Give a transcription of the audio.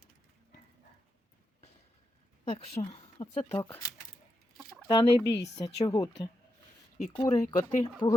Так що, оце так. Та не бійся, чого ти? І кури, і коти.